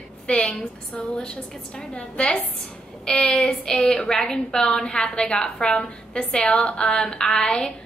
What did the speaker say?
things. So let's just get started. This is a Rag & Bone hat that I got from the sale. I